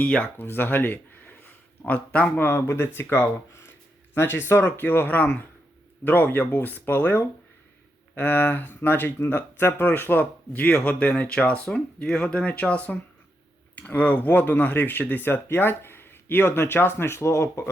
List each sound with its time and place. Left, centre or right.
0.0 s speech: centre
2.6 s speech: left